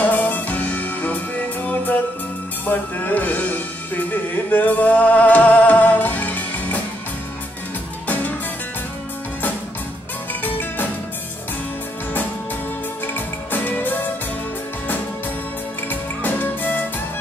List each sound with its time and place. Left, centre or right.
0.0 s music: left
8.1 s music: left
10.4 s music: left
13.0 s music: left
15.9 s music: left